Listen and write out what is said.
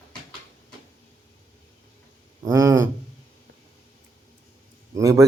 मी.